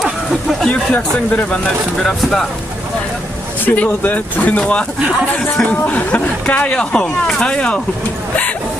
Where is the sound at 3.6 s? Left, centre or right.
Left.